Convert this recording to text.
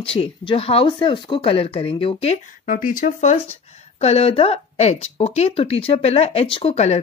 नीचे जो हाउस है उसको कलर करेंगे। Okay, now teacher first colour the H. Okay, तो टीचर पहला एच को कलर।